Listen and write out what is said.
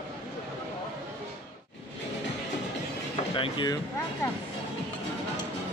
Thank you. Welcome.